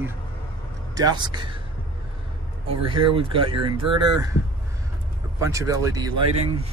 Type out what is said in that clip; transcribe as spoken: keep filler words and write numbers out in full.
Desk. Over here we've got your inverter, a bunch of L E D lighting.